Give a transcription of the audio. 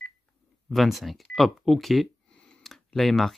25. Hop, ok. Là, il marque.